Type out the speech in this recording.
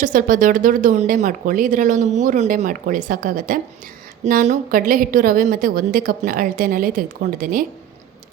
ಸ್ವಲ್ಪ ದೊಡ್ಡ ದೊಡ್ಡದು ಉಂಡೆ ಮಾಡ್ಕೊಳ್ಳಿ. ಇದರಲ್ಲಿ ಒಂದು 3 ಉಂಡೆ ಮಾಡ್ಕೊಳ್ಳಿ, ಸಾಕಾಗುತ್ತೆ. ನಾನು ಕಡಲೆ ಹಿಟ್ಟು, ರವೆ ಮತ್ತು ಒಂದೇ ಕಪ್ನ ಅಳತೆನಲ್ಲೇ ತೆಗೆದುಕೊಂಡಿದ್ದೀನಿ.